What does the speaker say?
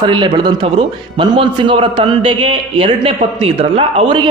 ಬೆಳೆದಂಥವರು. ಮನಮೋಹನ್ ಸಿಂಗ್ ಅವರ ತಂದೆಗೆ ಎರಡನೇ ಪತ್ನಿ ಇದ್ರಲ್ಲ, ಅವರಿಗೆ.